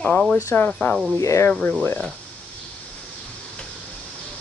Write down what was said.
Always trying to follow me everywhere.